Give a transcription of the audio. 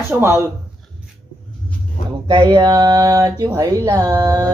Số 10. Một cây chiếu hỷ là.